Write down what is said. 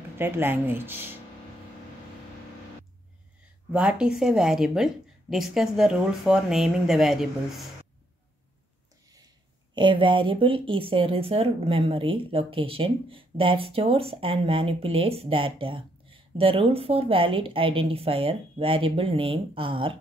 Language. What is a variable? Discuss the rule for naming the variables. A variable is a reserved memory location that stores and manipulates data. The rule for valid identifier variable name are: